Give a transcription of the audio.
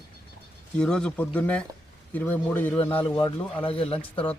ఈరోజు పొద్దున్నే 23, 24 వార్డులు, అలాగే లంచ్ తర్వాత.